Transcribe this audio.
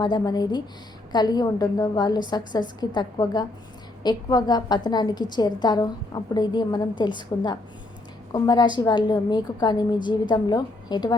అనేది కలిగి ఉంటుందో వాళ్ళు సక్సెస్కి తక్కువగా ఎక్కువగా పతనానికి చేరుతారో అప్పుడు ఇది మనం తెలుసుకుందాం. కుంభరాశి వాళ్ళు మీకు కానీ మీ జీవితంలో ఎటువంటి.